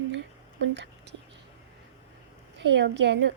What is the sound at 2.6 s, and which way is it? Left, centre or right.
Speech, right.